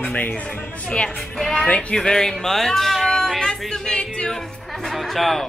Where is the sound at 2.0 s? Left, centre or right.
Centre.